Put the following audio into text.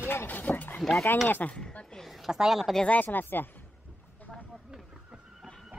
Да, конечно. Постоянно подрезаешь у нас все.